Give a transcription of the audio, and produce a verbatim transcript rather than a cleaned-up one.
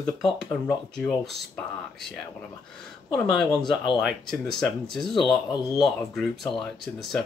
The pop and rock duo Sparks, yeah, one of my one of my ones that I liked in the seventies. There's a lot, a lot of groups I liked in the seventies.